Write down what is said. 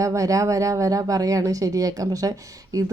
വരാ വരാ വരാ പറയാണ് ശരിയാക്കാൻ. പക്ഷേ ഇത്.